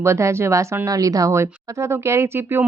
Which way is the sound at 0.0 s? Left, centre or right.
Right.